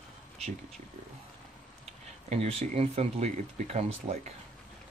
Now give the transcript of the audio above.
Jiggy jiggy. And you see instantly it becomes like